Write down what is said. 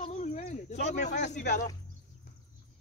Sobe mesmo, faz assim, viado, ó.